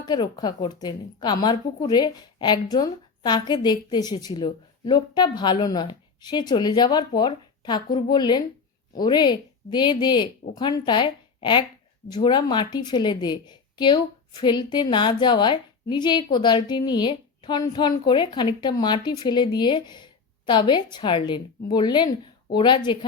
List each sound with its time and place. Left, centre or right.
0.0 s a woman's voice: centre